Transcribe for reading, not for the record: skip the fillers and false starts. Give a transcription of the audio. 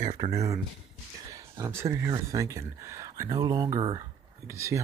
Afternoon, and I'm sitting here thinking, I no longer, you can see how